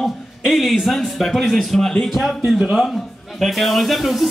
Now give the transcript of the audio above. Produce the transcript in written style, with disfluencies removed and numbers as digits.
Et les instruments, ben pas les instruments, les câbles puis le drum. Fait qu'on les applaudit.